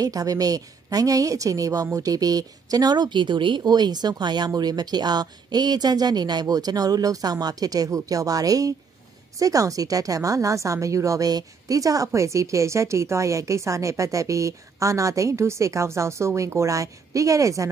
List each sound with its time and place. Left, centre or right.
0.0 s a woman's voice: right